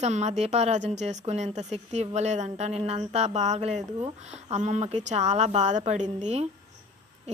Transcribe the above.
అమ్మ దీపారాధన చేసుకునేంత శక్తి ఇవ్వలేదంట. నిన్నంతా బాగలేదు అమ్మమ్మకి, చాలా బాధపడింది.